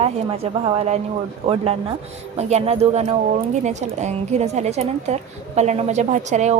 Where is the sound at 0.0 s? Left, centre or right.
Right.